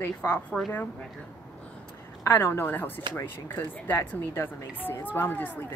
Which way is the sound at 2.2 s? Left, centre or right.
Left.